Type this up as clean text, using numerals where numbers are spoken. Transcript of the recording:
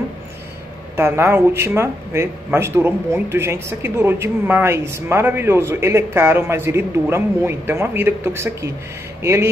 Tá na última, vê? Mas durou muito, gente. Isso aqui durou demais. Maravilhoso. Ele é caro, mas ele dura muito. É uma vida que eu tô com isso aqui. Ele